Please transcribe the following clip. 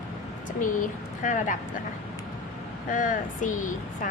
จะมี 5 ระดับนะคะ 5 4 3